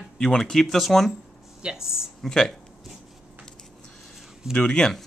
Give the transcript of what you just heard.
You want to keep this one? Yes. Okay. Do it again.